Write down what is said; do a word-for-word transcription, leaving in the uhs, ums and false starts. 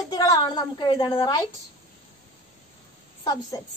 കളാണ് നമുക്ക് എഴുതേണ്ടത്, റൈറ്റ്? സബ്സെറ്റ്സ്.